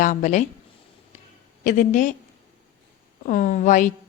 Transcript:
ആമ്പൽ. ഇതിന്റെ വൈറ്റ്.